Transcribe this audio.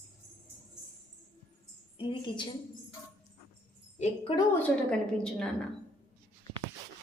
ఇది కిచెన్. ఎక్కడో ఒక చోట కనిపించు నాన్న.